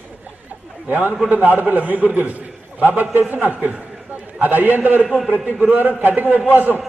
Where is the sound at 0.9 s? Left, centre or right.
Right.